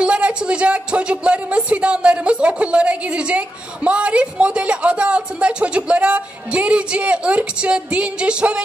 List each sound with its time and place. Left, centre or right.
0.0 s speech: centre